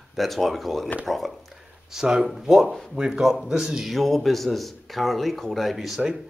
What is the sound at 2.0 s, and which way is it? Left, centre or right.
Speech, centre.